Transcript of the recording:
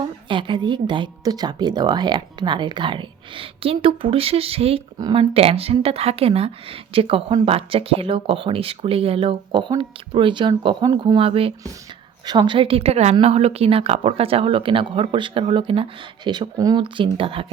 একাধিক দায়িত্ব চাপিয়ে দেওয়া হয় একটা নারীর ঘাড়ে। কিন্তু পুরুষের সেই মানে টেনশনটা থাকে না যে কখন বাচ্চা খেলো, কখন স্কুলে গেলো, কখন কী প্রয়োজন, কখন ঘুমাবে, সংসারে ঠিকঠাক রান্না হলো কি না, কাপড় কাচা হলো কি না, ঘর পরিষ্কার হলো কি না, সেসব কোনো চিন্তা থাকে।